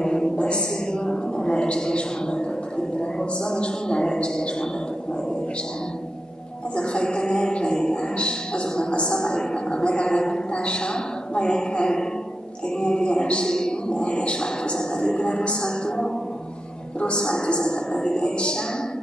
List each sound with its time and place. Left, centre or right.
0.0 s a sound: left
3.2 s speech: left
6.8 s speech: left